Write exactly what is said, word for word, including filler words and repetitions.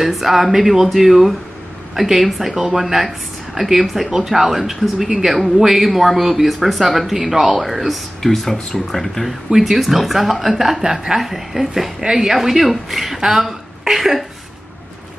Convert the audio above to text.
Uh, maybe we'll do a game cycle one next, a game cycle challenge, because we can get way more movies for seventeen dollars. Do we still have store credit there? We do still sell that, that, that, yeah, we do. Um,